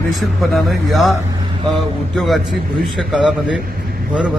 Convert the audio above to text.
निश्चितपणानं या उद्योगाची भविष्य काळामध्ये भर.